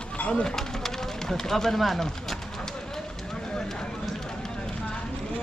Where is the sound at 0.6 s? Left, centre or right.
Centre.